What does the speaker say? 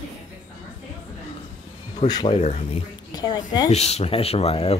Push lighter, honey. Okay, like this? You're smashing my eye.